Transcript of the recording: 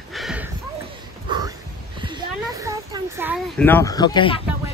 Yo no estoy cansada. No, ok.